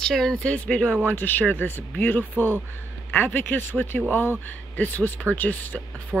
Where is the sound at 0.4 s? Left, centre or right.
Left.